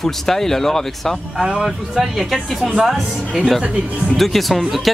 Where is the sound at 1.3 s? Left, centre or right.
Centre.